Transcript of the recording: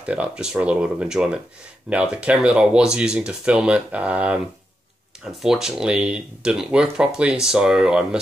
That up just for a little bit of enjoyment. Now, the camera that I was using to film it unfortunately didn't work properly, so I missed.